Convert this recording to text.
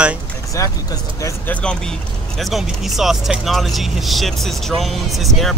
Exactly, because there's gonna be Esau's technology, his ships, his drones, his air.